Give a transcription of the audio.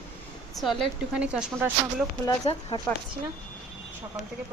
চলো একটুখানি চশমা টশমাগুলো খোলা যাক, আর পারছি না সকাল থেকে।